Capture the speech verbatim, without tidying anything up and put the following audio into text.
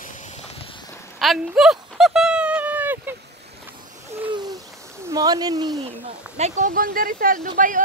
Agoy! Mao ni ni. Nay kugon diri sa Dubai.